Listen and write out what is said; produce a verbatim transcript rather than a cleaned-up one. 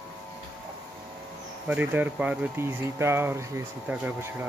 और इधर पार्वती सीता और ये सीता का बछड़ा।